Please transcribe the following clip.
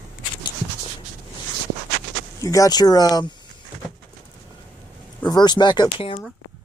You got your reverse backup camera.